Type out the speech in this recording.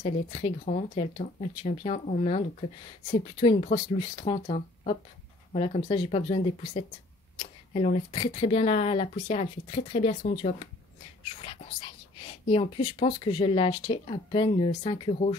Elle est très grande et elle tient bien en main. Donc c'est plutôt une brosse lustrante. Hein. Hop, voilà, comme ça, j'ai pas besoin des poussettes. Elle enlève très très bien la poussière. Elle fait très très bien son job. Je vous la conseille. Et en plus, je pense que je l'ai acheté à peine 5 euros.